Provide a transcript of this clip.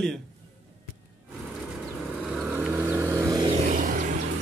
लिए।